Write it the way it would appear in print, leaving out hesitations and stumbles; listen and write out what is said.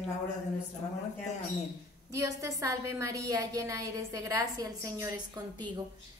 En la hora de nuestra muerte. Amén. Dios te salve María, llena eres de gracia, el Señor es contigo.